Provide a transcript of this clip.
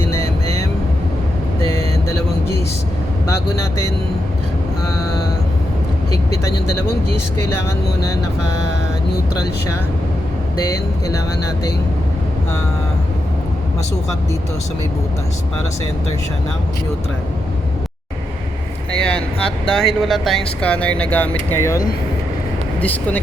Mm, then dalawang G's. Bago natin higpitan yung dalawang G's, kailangan muna naka-neutral siya. Then kailangan nating masukat dito sa may butas para center siya ng neutral. Ayan, at dahil wala tayong scanner na gamit ngayon, disconnect.